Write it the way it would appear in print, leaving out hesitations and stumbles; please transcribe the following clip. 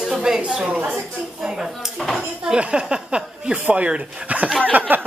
Too big, sweetie. There you go. You're fired.